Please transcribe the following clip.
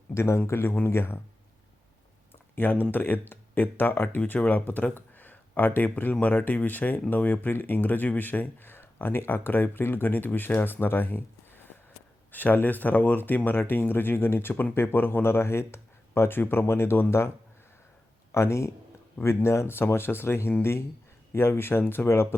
दिनांक लिहून घ्या. यानंतर इयत्ता आठवीचे वेळापत्रक. 8 एप्रिल मराठी विषय, 9 एप्रिल इंग्रजी विषय आणि 11 एप्रिल गणित विषय असणार आहे. शालेय स्तरावरती मराठी, इंग्रजी, गणितचे पण पेपर होणार आहेत पाचवीप्रमाणे दोनदा आणि विज्ञान, समाजशास्त्र, हिंदी या विषयांचं वेळापत्रक.